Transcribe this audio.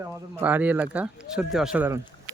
পাহাড়ি এলাকা, সত্যি অসাধারণ।